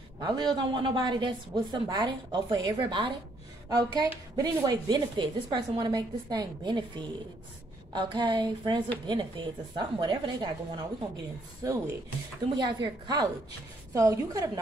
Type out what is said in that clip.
My Leos don't want nobody that's with somebody or for everybody. Okay? But anyway, benefits. This person want to make this thing benefits. Okay? Friends with benefits or something. Whatever they got going on, we're going to get into it. Then we have here college. So you could have known.